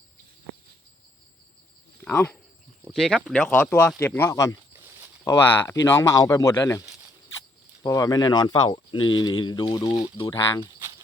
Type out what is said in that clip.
เอา โอเคครับ เดี๋ยวขอตัวเก็บเงาะก่อน เพราะว่าพี่น้องมาเอาไปหมดแล้วเนี่ย เพราะว่าไม่ได้นอนเฝ้า นี่นี่ดูดูดูทาง